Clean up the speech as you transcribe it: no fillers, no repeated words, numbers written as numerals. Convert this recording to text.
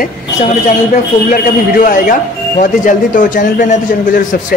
हमारे चैनल पे four wheeler का भी वीडियो आएगा बहुत ही जल्दी, तो चैनल पे नहीं तो चैनल को जरूर सब्सक्राइब।